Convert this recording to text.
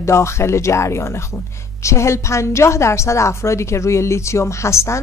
داخل جریان خون. 40-50% افرادی که روی لیتیوم هستن.